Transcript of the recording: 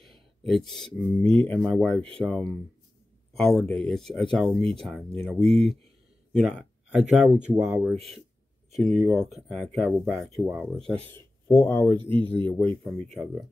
It's me and my wife's our day. It's our me time. You know, I travel 2 hours to New York and I travel back 2 hours. That's 4 hours easily away from each other.